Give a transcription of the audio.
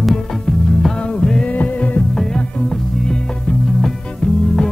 Au he te a'usi.